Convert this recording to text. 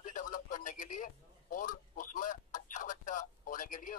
Develop करने के लिए और उसमें अच्छा बच्चा होने के लिए।